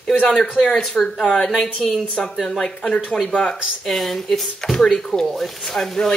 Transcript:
It was on their clearance for 19 something, like under 20 bucks, and it's pretty cool. I'm really